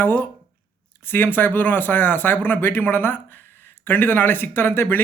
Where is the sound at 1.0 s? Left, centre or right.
Left.